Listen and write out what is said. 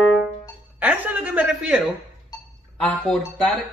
A eso es lo que me refiero, a cortar.